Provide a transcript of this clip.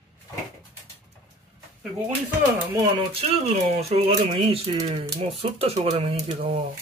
で、ここにさ、もうチューブの生姜でもいいし、もうすった生姜でもいいけど。